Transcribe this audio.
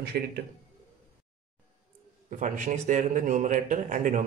Differentiate it. The function is there in the numerator and denominator.